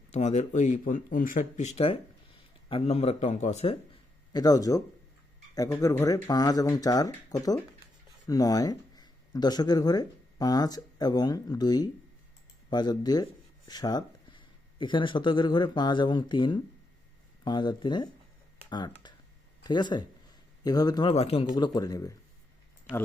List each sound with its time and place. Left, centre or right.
0.1 s speech: left
4.3 s speech: centre